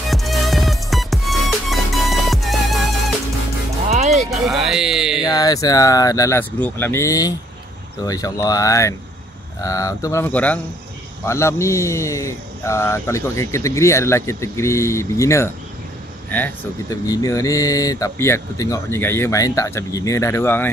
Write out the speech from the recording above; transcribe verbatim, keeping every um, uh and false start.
Baik Kak Liza. Baik. Guys, uh, last group malam ni. So insyaAllah kan. Uh, untuk malam korang, malam ni uh, kalau ikut kategori adalah kategori beginner. Eh, so kita beginner ni, tapi aku tengok punya gaya main tak macam beginner dah ada orang ni.